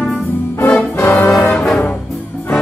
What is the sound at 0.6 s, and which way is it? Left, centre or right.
Music, left.